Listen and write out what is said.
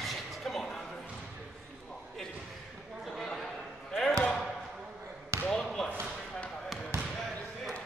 Shit, come on, Andre. Idiot. There we go. Ball in play.